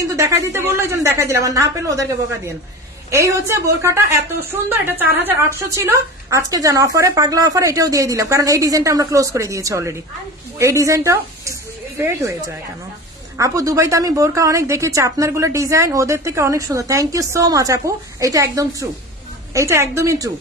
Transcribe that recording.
কিন্তু দেখা দিতে বললো, এই জন্য দেখা দিলাম, আর না পেলে ওদেরকে বকা দিন। এই হচ্ছে বোরখাটা, এত সুন্দর। এটা 4800 ছিল, আজকে যেন অফারে, পাগলা অফারে এটাও দিয়ে দিলাম, কারণ এই ডিজাইনটা আমরা ক্লোজ করে দিয়েছি অলরেডি। এই ডিজাইনটাও ফেড হয়ে যায় কেন আপু? দুবাইতে আমি বোরখা অনেক দেখেছি, আপনার গুলো ডিজাইন ওদের থেকে অনেক সুন্দর। Thank you so much আপু, এটা একদম ট্রু, এটা একদমই ট্রু।